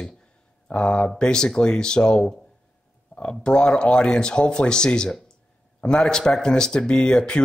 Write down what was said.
Basically, so a broad audience hopefully sees it. I'm not expecting this to be a